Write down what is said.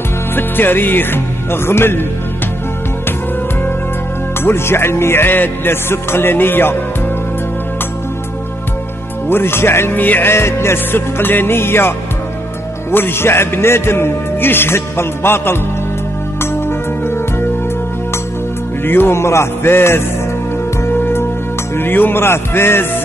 في التاريخ غمل، ورجع الميعاد لا صدق لا نية، ورجع الميعاد لا صدق لا نية، ورجع بنادم يشهد بالباطل. اليوم راه فاز، اليوم راه فاز.